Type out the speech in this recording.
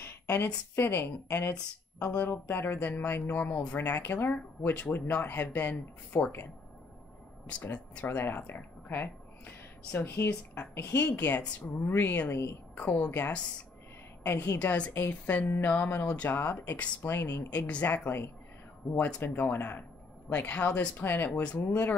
And it's fitting, and it's a little better than my normal vernacular, which would not have been Forken. I'm just going to throw that out there, okay? So he gets really cool guests, and he does a phenomenal job explaining exactly what's been going on. Like how this planet was literally